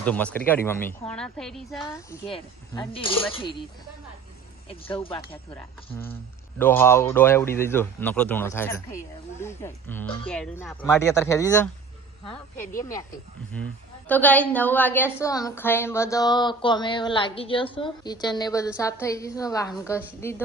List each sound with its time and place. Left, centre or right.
0.0 s a woman's voice: centre
4.9 s a woman's voice: centre
12.7 s a woman's voice: centre
14.1 s a woman's voice: centre